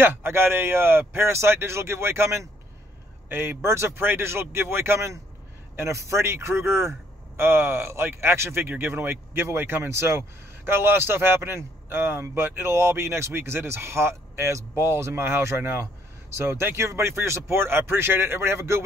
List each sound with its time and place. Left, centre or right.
0.0 s speech: right